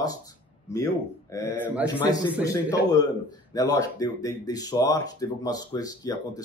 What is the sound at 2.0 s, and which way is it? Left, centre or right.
Speech, centre.